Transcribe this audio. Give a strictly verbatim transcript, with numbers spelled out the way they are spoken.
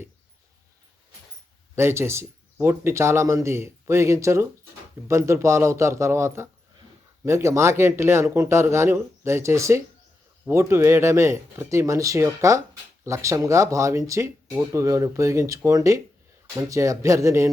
దయచేసి ఓటుని చాలామంది ఉపయోగించరు, ఇబ్బందులు పాలవుతారు. తర్వాత మీకు మాకేంటిలే అనుకుంటారు. కానీ దయచేసి ఓటు వేయడమే ప్రతి మనిషి యొక్క లక్ష్యంగా భావించి ఓటు ఉపయోగించుకోండి. మంచి అభ్యర్థిని.